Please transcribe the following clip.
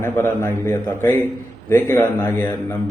ಹಣೆ ಬರನ್ನಾಗಲಿ ಅಥವಾ ಕೈ ರೇಖೆಗಳನ್ನಾಗಿ.